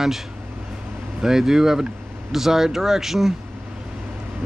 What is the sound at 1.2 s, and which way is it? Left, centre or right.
Speech, centre.